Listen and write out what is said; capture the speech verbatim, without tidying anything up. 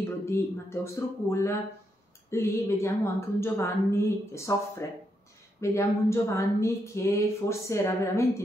Libro di Matteo Strukul, lì vediamo anche un Giovanni che soffre, vediamo un Giovanni che forse era veramente